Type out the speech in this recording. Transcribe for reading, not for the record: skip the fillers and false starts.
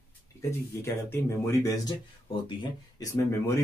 ठीक है जी, ये क्या करती है, मेमोरी बेस्ड होती है। इसमें मेमोरी।